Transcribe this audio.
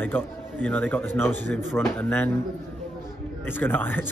They got their noses in front, and then it's gonna